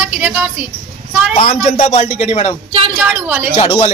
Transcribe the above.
किदे घर सी? सारे। आम जनता पार्टी केह्ड़ी मैडम? झाड़ू वाले। झाड़ू वाले।